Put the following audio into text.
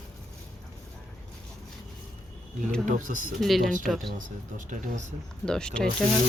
Linen tops আছে। Linen tops। আছে, 10টা আইটেম আছে। 10টা আইটেম।